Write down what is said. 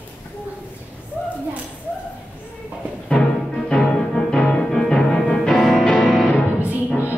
Yes. Who is he?